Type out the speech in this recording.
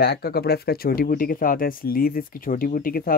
Back का कपड़ा इसका छोटी बूटी के साथ है, स्लीव इसकी छोटी बूटी के साथ।